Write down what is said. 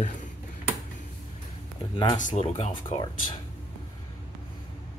They're nice little golf carts.